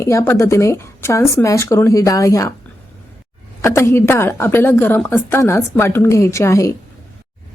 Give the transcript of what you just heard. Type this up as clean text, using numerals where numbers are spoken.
या पद्धतीने छान स्मॅश करून ही डाळ घ्या. आता ही डाळ आपल्याला गरम असतानाच वाटून घ्यायची आहे.